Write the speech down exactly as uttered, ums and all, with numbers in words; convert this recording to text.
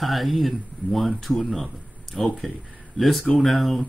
Tie in one to another. Okay, let's go down.